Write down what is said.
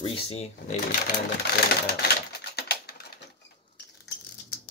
Greasy, maybe kind of thing. I don't know.